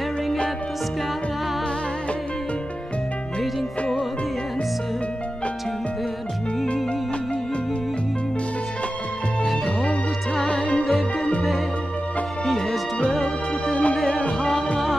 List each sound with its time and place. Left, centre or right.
10.5 s music: left
13.2 s music: centre
13.9 s music: centre